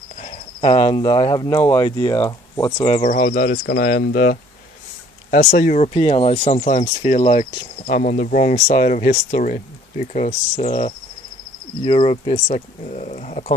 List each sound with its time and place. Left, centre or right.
0.2 s speech: left
2.9 s speech: left